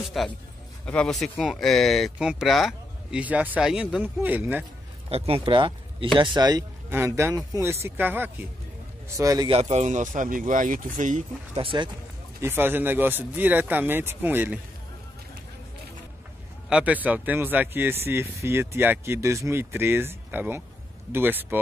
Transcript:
Estado. É para você comprar e já sair andando com ele, né? Para comprar e já sair andando com esse carro aqui. Só é ligar para o nosso amigo Ailton Veículo, tá certo? E fazer negócio diretamente com ele. Ah, pessoal, temos aqui esse Fiat aqui 2013, tá bom? Duas portas.